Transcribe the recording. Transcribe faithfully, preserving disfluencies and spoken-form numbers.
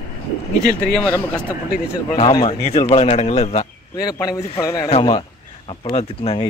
நீச்சல் தெரியாமல் ரொம்ப கஷ்டப்பட்டு நீச்சல் பழகம். ஆமாம், நீச்சல் பழகின இடங்கள்ல இதுதான். வேறு பணம் வச்சு பழகின இடம். ஆமாம், அப்போல்லாம் திட்டினாங்க.